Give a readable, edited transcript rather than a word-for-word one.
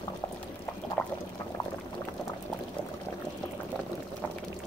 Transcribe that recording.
(no speech)